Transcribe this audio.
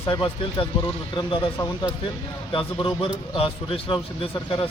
साहेब असतील, त्याचबरोबर विक्रमदादा सावंत असतील, त्याचबरोबर सुरेशराव शिंदे सरकार.